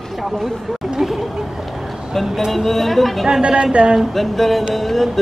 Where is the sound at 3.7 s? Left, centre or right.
Right.